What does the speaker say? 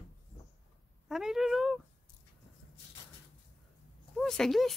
Ah mais loulou. Ouh, ça glisse.